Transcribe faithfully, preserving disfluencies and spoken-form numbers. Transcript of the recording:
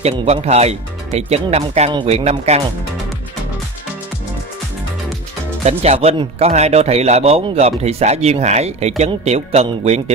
Trần Văn Thời, thị trấn Năm Căn, huyện Năm Căn. Tỉnh Trà Vinh có hai đô thị loại bốn gồm thị xã Duyên Hải, thị trấn Tiểu Cần, huyện Tiểu.